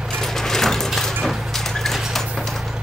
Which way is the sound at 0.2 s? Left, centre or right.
Centre.